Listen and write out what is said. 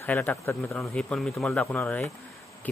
खायला टाकतात मित्रांनो, हे पण मी तुम्हाला दाखवणार आहे.